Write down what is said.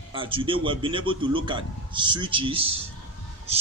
Today we have been able to look at switches.